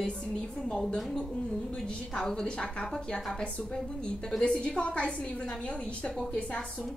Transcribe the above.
Esse livro, Moldando um Mundo Digital. Eu vou deixar a capa aqui, a capa é super bonita. Eu decidi colocar esse livro na minha lista porque esse assunto